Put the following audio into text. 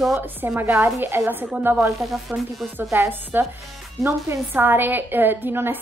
Se magari è la seconda volta che affronti questo test, non pensare di non essere